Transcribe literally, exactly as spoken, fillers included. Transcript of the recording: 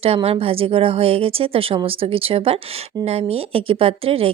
আমার ভাজি করা হয়ে গেছে। তো সমস্ত কিছু এবার নামিয়ে একই পাত্রে রেখে।